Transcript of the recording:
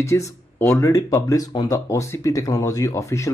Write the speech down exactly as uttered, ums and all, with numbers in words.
Which is already published on the O C P Technology official.